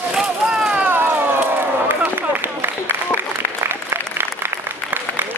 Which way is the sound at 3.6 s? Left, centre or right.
Right.